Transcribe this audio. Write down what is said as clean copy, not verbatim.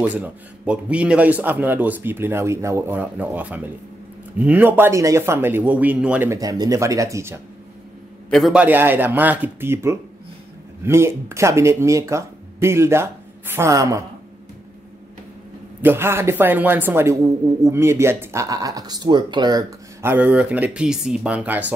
You know. But we never used to have none of those people in our family. Nobody in your family where we know them at the time, they never did a teacher. Everybody either market people, cabinet maker, builder, farmer. You hard to find one somebody who may be a store clerk or working at the PC bank or something.